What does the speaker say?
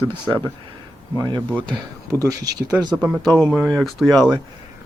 До себе має бути. Подушечки теж запам'ятовуємо, як стояли.